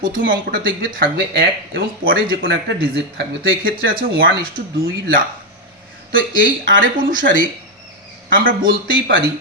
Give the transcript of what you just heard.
প্রথম অঙ্কটা দেখবে থাকবে 1 এবং পরে যে কোনো একটা ডিজিট থাকবে। তো এক্ষেত্রে আছে 1:2 লাখ। তো এই আরএফ অনুসারে আমরা বলতেই পারি।